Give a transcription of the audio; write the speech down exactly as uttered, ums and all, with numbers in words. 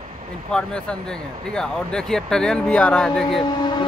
Information देंगे, ठीक है। और देखिए ट्रेन भी आ रहा है, देखिए।